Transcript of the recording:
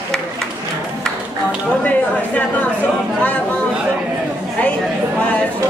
Oui, mais c'est avant ça, avant ça. Hey,